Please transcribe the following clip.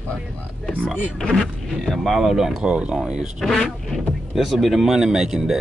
Parking lot. That's it. Yeah, Bi-Lo don't close on Easter. This will be the money making day.